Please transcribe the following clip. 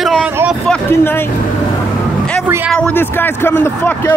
On all fucking night. Every hour this guy's coming the fuck out.